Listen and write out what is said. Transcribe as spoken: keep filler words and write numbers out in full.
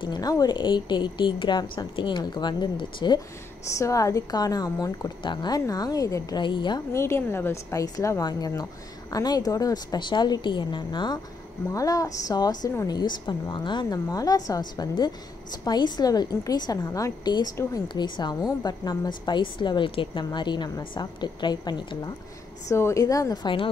பார்த்திங்கன்னா ஒரு eight eighty gram something எங்களுக்கு வந்துருந்துச்சு. ஸோ அதுக்கான அமௌண்ட் கொடுத்தாங்க. நாங்கள் இதை ட்ரையாக மீடியம் லெவல் ஸ்பைஸில் வாங்கியிருந்தோம். ஆனால் இதோட ஒரு ஸ்பெஷாலிட்டி என்னென்னா, மாலா சாஸ்ன்னு ஒன்று யூஸ் பண்ணுவாங்க. அந்த மாலா சாஸ் வந்து spice level increase ஆனால் தான் டேஸ்ட்டும் இன்க்ரீஸ் ஆகும். பட் நம்ம ஸ்பைஸ் லெவலுக்கு ஏற்ற மாதிரி நம்ம சாப்பிட்டு ட்ரை பண்ணிக்கலாம். ஸோ இதுதான் அந்த ஃபைனல்.